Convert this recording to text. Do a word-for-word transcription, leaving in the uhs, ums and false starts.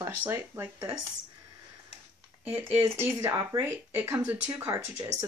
Flashlight like this. It is easy to operate. It comes with two cartridges. So